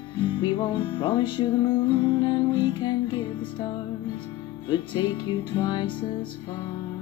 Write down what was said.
We won't promise you the moon and we can give the stars, but take you twice as far.